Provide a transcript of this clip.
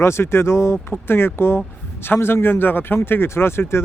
들어왔을 때도 폭등했고 삼성전자가 평택에 들어왔을 때도.